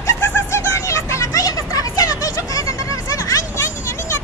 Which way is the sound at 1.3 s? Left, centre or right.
Left.